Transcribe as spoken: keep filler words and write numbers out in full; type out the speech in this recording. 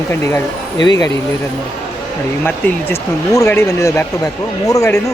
ಕಂಡಿ ಗಾಡಿ, ಹೆವಿ ಗಾಡಿ ಇಲ್ಲಿ ಇರೋದು ನೋಡಿ. ನೋಡಿ, ಈಗ ಮತ್ತೆ ಇಲ್ಲಿ ಜಸ್ಟ್ ಮೂರು ಗಾಡಿ ಬಂದಿದೆ back to back. ಮೂರು ಗಾಡಿನೂ.